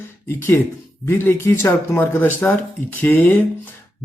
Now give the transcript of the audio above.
2. 1 ile 2'yi çarptım arkadaşlar. 2.